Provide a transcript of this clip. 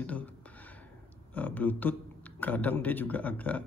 Gitu. Bluetooth kadang dia juga agak.